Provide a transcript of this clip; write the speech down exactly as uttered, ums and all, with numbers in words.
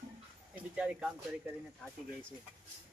એ બિચારી કામ કરી કરીને થાકી ગઈ છે.